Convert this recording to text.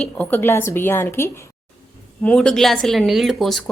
ఒక గ్లాసు బియ్యానికి 3 గ్లాసుల నీళ్లు పోసుకొని.